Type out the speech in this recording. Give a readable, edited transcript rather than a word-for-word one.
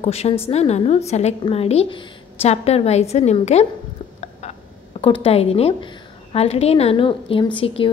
ಕ್ವಶನ್ಸ್ನ ನಾನು ಸೆಲೆಕ್ಟ್ ಮಾಡಿ chapter wise ನಿಮಗೆ ಕೊಡ್ತಾಯಿದ್ದೀನಿ. ಆಲ್ರೆಡಿ ನಾನು MCQ.